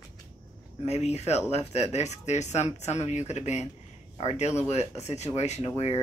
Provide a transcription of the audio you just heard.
Maybe you felt left out. There's some of you could have been are dealing with a situation where